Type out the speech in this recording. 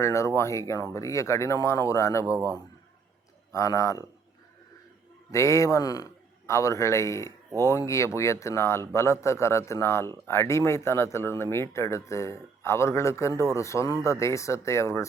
நிர்வகிக்கணும். பெரிய கடினமான ஒரு அனுபவம். ஆனால் தேவன் அவர்களை ஓங்கிய புயத்தினால், பலத்த கரத்தினால் அடிமைத்தனத்திலிருந்து மீட்டெடுத்து அவர்களுக்கென்று ஒரு சொந்த தேசத்தை அவர்கள்.